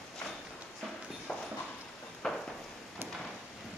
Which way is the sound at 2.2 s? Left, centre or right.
Centre.